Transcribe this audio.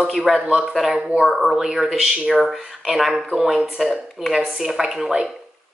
Red look that I wore earlier this year, and I'm going to, you know, see if I can like